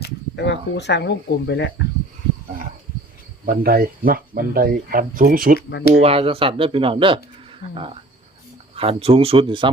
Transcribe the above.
แต่ว่าครูสร้างวงกลมไปแล้ว บันไดเนาะ บันไดขั้นสูงสุด บันได ปู่ว่าจังซั่นเด้อพี่น้องเด้อ ขั้นสูงสุดนี่สำ